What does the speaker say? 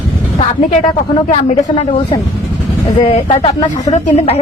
তা আপনি কি এটা কখনো কি মিডিয়ার সামনে আগে বলছেন যে তাহলে তো আপনার শাশুড়ি 3 দিন বাইরে?